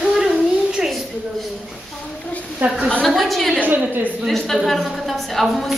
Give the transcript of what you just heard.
Говорю, мені нічого не сподобалося. Так, ти А на качелях? сьогодні нічого не Ти ж так гарно катався, а в